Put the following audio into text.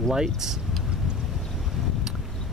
Lights.